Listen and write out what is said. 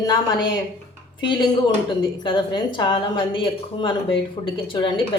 తిన్నామనే feeling ఉంటుంది కదా friends. చాలామంది ఎక్కువ మనం బయట ఫుడ్కి చూడండి.